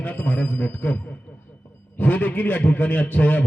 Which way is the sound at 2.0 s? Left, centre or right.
Left.